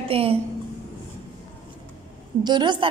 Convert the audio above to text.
हैं। दुरुस्त।